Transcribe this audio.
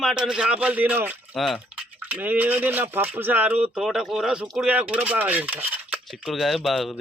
Mutton చేపలు తినం. మేము ఏమి తిన్నాం? పప్పు చారు, తోటకూర, సుక్కుడుకాయ కూర బాగా తింటాం. చిక్కుడుకాయ బాగా.